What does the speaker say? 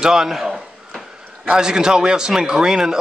Done. As you can tell, we have something green and